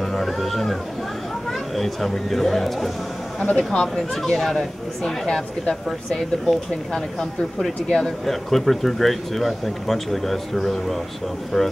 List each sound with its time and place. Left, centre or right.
0.0 s a sound: centre
1.5 s speech: centre
3.3 s speech: left
4.1 s speech: centre
5.0 s speech: centre
5.9 s speech: centre
6.9 s speech: centre